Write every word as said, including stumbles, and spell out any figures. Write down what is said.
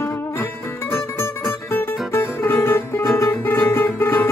(no speech)